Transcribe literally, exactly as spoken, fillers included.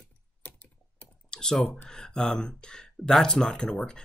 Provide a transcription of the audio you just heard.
So um, that's not gonna work.